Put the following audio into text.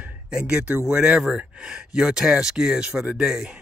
and get through whatever your task is for the day.